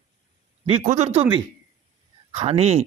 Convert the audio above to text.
నీకు కుదురుతుంది. కానీ